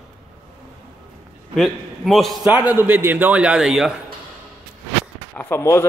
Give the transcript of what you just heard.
Moçada do BDM, dá uma olhada aí, ó. A famosa.